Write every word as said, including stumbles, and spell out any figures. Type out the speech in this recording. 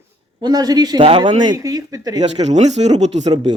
Вона ж рішення не Та вони- їх, їх підтримує. Я ж кажу, вони свою роботу зробили.